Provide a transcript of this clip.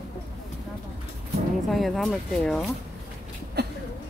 영상에 담을게요.